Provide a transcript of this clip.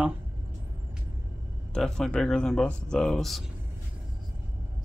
Definitely bigger than both of those.